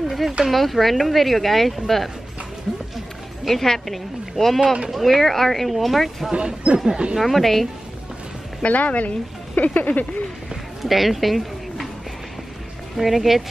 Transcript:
This is the most random video, guys, but it's happening. Walmart, we are in Walmart. Normal day. ¿Verdad, Belén? Dancing. We're going to get